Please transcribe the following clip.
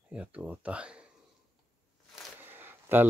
Ja tällä.